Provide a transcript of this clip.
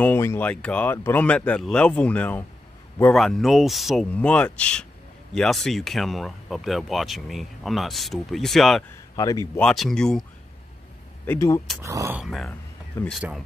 Knowing like God, but I'm at that level now where I know so much. Yeah, I see you, camera up there watching me. I'm not stupid. You see how they be watching you? They do. Oh, man. Let me stay on.